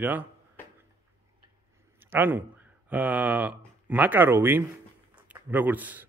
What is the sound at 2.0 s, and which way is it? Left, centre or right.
A man's voice, centre.